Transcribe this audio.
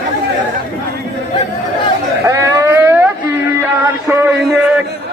জিয়ার সৈনিক।